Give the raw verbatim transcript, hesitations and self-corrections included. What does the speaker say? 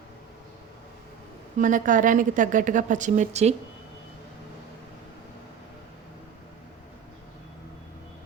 మన కారానికి తగ్గట్టుగా పచ్చిమిర్చి.